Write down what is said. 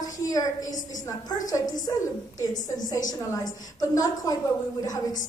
Here is not perfect, it's a little bit sensationalized, but not quite what we would have expected.